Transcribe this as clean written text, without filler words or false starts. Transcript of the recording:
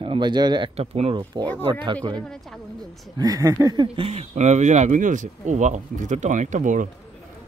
বাজে 1:15, পর পর ঠাকুর। আগুন জ্বলছে। ওনার পিছনে আগুন জ্বলছে। ও বাহ, ভিতরটা অনেকটা বড়।